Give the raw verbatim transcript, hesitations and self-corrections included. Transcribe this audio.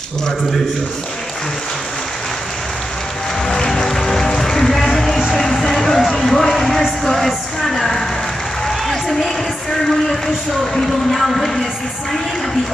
Congratulations. Congratulations, Senator Jinggoy Ejercito Estrada. And to make this ceremony official, we will now witness the signing of the